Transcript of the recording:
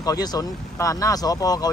เขายายสนผ่านหน้าสภ.เขา